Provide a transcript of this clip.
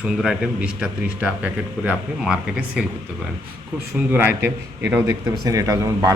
সুন্দর item, 20টা 30টা packet করে আপনি মার্কেটে সেল করতে পারেন। খুব সুন্দর আইটেম। এটাও দেখতে পাচ্ছেন, এটাও যেমন।